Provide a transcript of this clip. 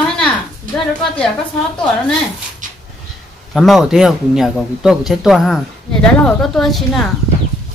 Nè, ra được có tiền có 6 tuổi rồi nè. Cái màu thế của nhà có của tôi của chết tôi ha. Này đã là có tôi xin à.